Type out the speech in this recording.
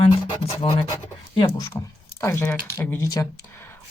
Dzwonek i jabłuszko. Także jak widzicie,